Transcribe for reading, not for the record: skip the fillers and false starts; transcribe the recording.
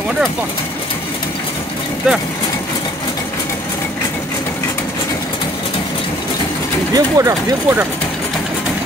往这儿放，这儿，你别过这儿，别过这儿。